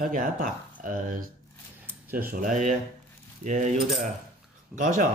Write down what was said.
给俺爸，这说来也有点搞笑。